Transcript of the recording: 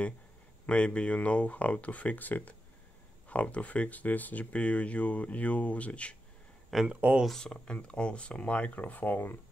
Maybe you know how to fix it, how to fix this GPU usage. And also microphone.